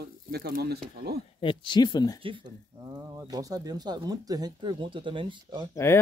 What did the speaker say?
Como é que é o nome que você falou? É Tiffany. Tiffany? Ah, é bom saber. Não sabe. Muita gente pergunta, eu também não sei. É,